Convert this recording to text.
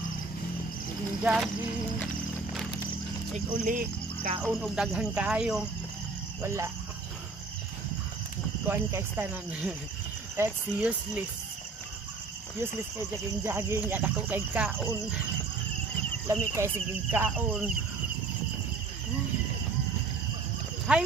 Jogging, jogging. Ig uli, kaon og daghan kaayo. Wala. Kuan kay tanan. It's useless. Useless kay jogging jogging, ya dako kay kaon. Lami kay sige kaon.